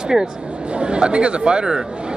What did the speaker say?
Experience? I think as a fighter,